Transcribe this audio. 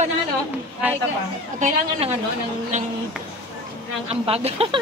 Ano, ay, kailangan ng ano, ng ambag.